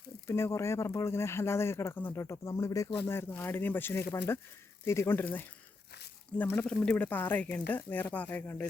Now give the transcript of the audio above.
പിന്നെ കുറേ പറമ്പുകളിങ്ങനെ അല്ലാതെയൊക്കെ കിടക്കുന്നുണ്ട് കേട്ടോ. അപ്പോൾ നമ്മളിവിടേക്ക് വന്നായിരുന്നു ആടിനെയും പശുവിനെയൊക്കെ പണ്ട് തീറ്റിക്കൊണ്ടിരുന്നത്. നമ്മുടെ പറമ്പിന്റെ ഇവിടെ പാറയൊക്കെ ഉണ്ട്, വേറെ പാറയൊക്കെ ഉണ്ട്.